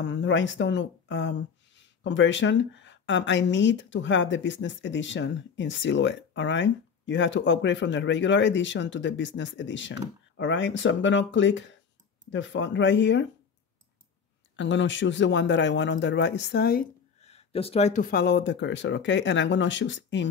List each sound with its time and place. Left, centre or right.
0.0 s speech: left
14.6 s speech: left
17.2 s speech: left